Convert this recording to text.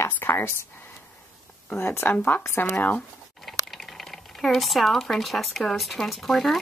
Cars. Let's unbox them now. Here's Sal Francesco's transporter.